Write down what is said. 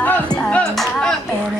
Baby.